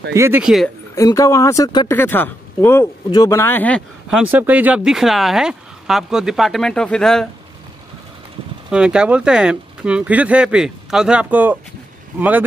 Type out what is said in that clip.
ये देखिए इनका वहाँ से कट के था वो जो बनाए हैं हम सब का। ये जो आप दिख रहा है आपको डिपार्टमेंट ऑफ इधर क्या बोलते हैं फिजियोथेरेपी, और उधर आपको मगध।